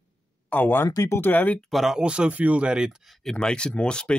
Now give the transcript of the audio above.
I want people to have it, but I also feel that it makes it more special.